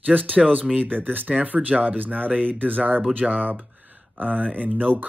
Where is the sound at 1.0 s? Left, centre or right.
Right.